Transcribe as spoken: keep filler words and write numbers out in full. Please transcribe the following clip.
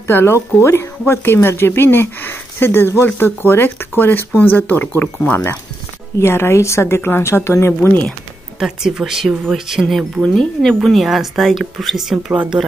Pe locuri, văd că îi merge bine, se dezvoltă corect, corespunzător curcuma mea. Iar aici s-a declanșat o nebunie. Uitați-vă și voi ce nebunie! Nebunia asta e pur și simplu adorabilă.